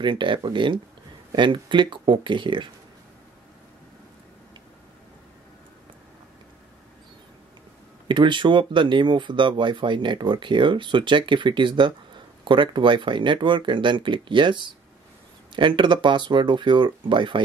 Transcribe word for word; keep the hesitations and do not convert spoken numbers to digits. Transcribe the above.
Print app again and click OK here. It will show up the name of the Wi-Fi network here. So check if it is the correct Wi-Fi network and then click yes. Enter the password of your Wi-Fi.